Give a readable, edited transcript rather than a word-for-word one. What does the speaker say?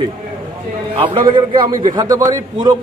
আপনাদেরকে আমি দেখাতে পারি পুরো।